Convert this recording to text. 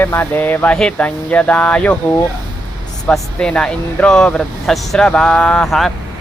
దేవహితం యదాయుః స్వస్తి న ఇంద్రో వృద్ధశ్రవాః.